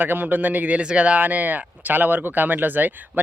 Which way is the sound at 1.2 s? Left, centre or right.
Right.